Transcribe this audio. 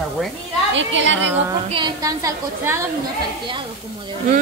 Es que la regó porque están salcochados y no salteados, como de.